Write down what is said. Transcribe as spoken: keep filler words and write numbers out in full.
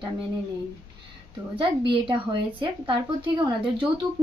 মেনে নেয়নি। তো যাক, বিয়েটা হয়েছে। তারপর থেকে ওনাদের যৌতুক।